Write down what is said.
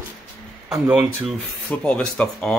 I'm going to flip all this stuff on.